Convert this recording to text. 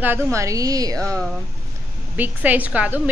కాదు, మరీ big size కాదు.